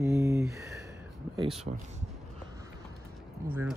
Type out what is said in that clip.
E é isso, mano. Vamos ver no